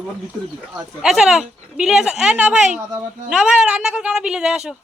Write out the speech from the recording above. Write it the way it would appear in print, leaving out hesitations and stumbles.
এ চলো বিলে এসো। এ না ভাই, না ভাই, রান্না করে আমরা বিলে যাই, আসো।